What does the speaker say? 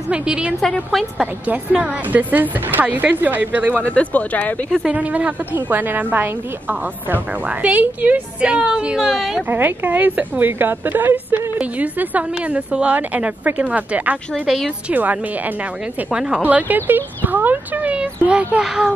My Beauty Insider points, but I guess not. This is how you guys know I really wanted this blow dryer because they don't even have the pink one and I'm buying the all silver one. Thank you so much. All right guys, we got the Dyson. They used this on me in the salon and I freaking loved it. Actually, they used two on me and now we're gonna take one home. Look at these palm trees. Look at how